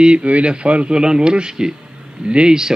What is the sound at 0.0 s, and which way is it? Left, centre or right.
Speech, right.